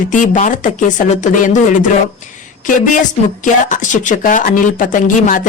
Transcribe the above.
ಭಾರತಕ್ಕೆ ಸಲ್ಲುತ್ತದೆ ಎಂದು ಹೇಳಿದರು. ಕೆಬಿಎಸ್ ಮುಖ್ಯ ಶಿಕ್ಷಕ ಅನಿಲ್ ಪತಂಗಿ.